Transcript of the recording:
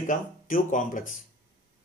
Become too complex.